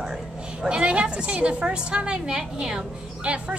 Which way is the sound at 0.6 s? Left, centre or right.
Right.